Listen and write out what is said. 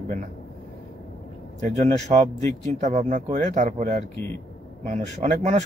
না। এর জন্য সব দিক চিন্তা ভাবনা করে তারপরে আর কি অনেক মানুষ।